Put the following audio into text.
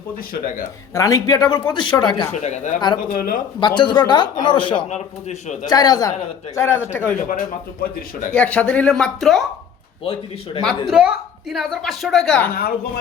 2500 টাকা। রানিং পিয়াটা পড়বে 2500 টাকা। 2500 টাকা। তাহলে আর কত হলো? বাচ্চা জোড়াটা 1500। আপনার 2500, 4000। 4000 টাকা হইলো। মাত্র 3500 টাকা। একসাথে নিলে মাত্র 3500 টাকা। মাত্র 3500 টাকা। আরো কমায়।